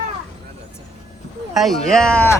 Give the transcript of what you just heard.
हैया.